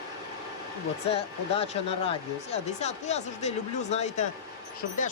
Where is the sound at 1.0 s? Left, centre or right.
Centre.